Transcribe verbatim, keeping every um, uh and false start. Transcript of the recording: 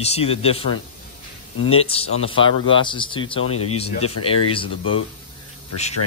You see the different knits on the fiberglasses too, Tony? They're using Yeah. different areas of the boat for strength.